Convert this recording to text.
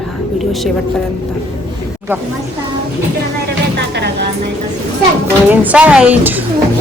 Video शेवटपर्यंत. Go inside.